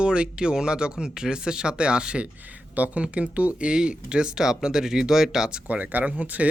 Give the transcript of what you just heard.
একটি ওড়না যখন ড্রেসের সাথে আসে তখন কিন্তু এই ড্রেসটা আপনাদের হৃদয়ে টাচ করে। কারণ হচ্ছে